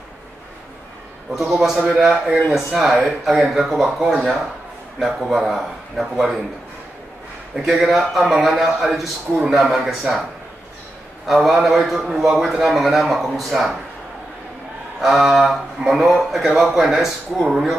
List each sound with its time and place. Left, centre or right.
1.3 s a man's voice: centre
3.8 s a man's voice: centre
7.5 s a man's voice: centre
11.2 s a man's voice: centre
15.0 s a man's voice: centre